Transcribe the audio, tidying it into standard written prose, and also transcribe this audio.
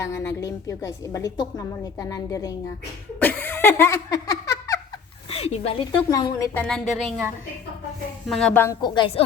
Nga naglimpyo, guys. Ibalitok na mo ni tanan dire nga. Ibalitok na mo ni tanan dire nga mga bangko, guys. Oh.